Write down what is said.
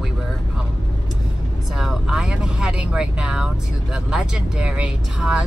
We were home. So I am heading right now to the legendary Taj.